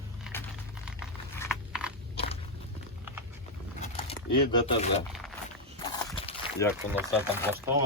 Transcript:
І ДТЗ. Як воно все там влаштовано.